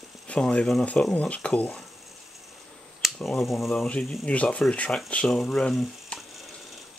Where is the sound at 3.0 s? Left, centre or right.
Centre.